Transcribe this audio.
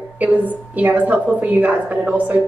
It was, you know, it was helpful for you guys, but it also